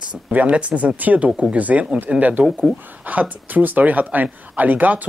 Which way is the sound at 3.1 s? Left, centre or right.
Right.